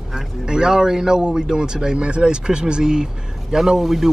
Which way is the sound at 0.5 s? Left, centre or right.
Right.